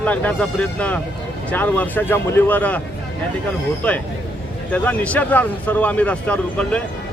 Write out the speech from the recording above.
लागण्याचा प्रयत्न 4 वर्षाच्या मुलीवर या ठिकाणी होतोय, त्याचा निषेध सर्व आम्ही रस्त्यावर उतरलोय.